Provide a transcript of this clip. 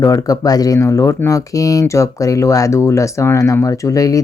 1.5 cup બાજરીનો લોટ નાખીને chop કરેલું આદુ, લસણ અને મરચું લઈ લીધું.